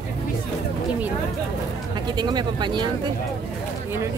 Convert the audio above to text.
Y miren, aquí tengo a mi acompañante.